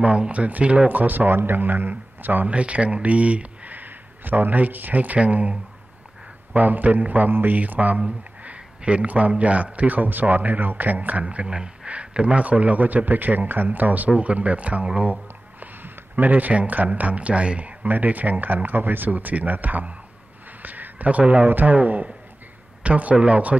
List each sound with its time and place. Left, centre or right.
0.0 s a man's voice: right
0.8 s speech: right
2.4 s a man's voice: right
3.7 s speech: right
6.5 s speech: right
7.5 s speech: right
8.2 s a sound: right
9.4 s a man's voice: right
14.1 s a man's voice: right
15.6 s speech: right
17.8 s speech: right
21.5 s a man's voice: right